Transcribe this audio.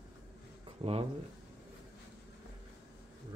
Closet.